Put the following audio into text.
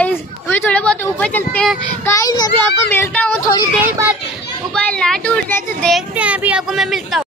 अभी थोड़ा बहुत ऊपर चलते हैं। गाइस अभी आपको मिलता हूँ थोड़ी देर बाद, मोबाइल ना टूट जाए तो देखते हैं, अभी आपको मैं मिलता हूँ।